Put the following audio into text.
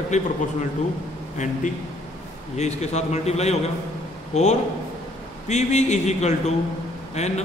Proportional to NT, ये इसके साथ मल्टीप्लाई हो गया, और PV is equal to N।